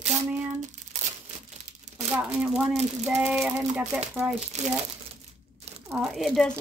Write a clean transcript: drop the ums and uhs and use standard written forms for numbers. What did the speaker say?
Come in. I got one in today. I haven't got that priced yet. It doesn't.